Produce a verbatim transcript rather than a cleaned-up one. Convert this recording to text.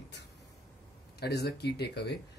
That is the key takeaway.